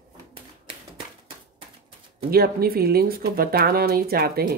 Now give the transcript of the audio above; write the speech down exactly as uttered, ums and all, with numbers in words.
ये अपनी फीलिंग्स को बताना नहीं चाहते हैं।